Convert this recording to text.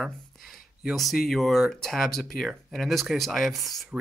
You'll see your tabs appear. And in this case, I have three.